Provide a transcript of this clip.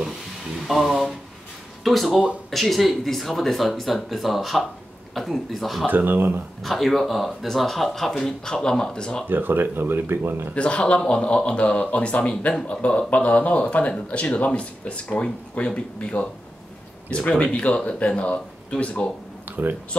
2 weeks ago, actually, he said he discovered there's a heart. I think it's a heart internal one. Heart area. There's a heart lump. There's a heart, Yeah, correct. A very big one. Yeah. There's a heart lump on his tummy. Then but now I find that actually the lump is growing a bit bigger. It's growing a bit bigger than 2 weeks ago. Correct. So.